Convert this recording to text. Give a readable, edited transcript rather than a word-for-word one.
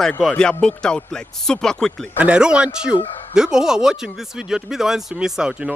My God, they are booked out like super quickly. And I don't want you, the people who are watching this video, to be the ones to miss out, you know.